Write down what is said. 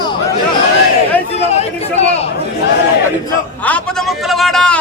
ఆపద మొక్కలవాడ.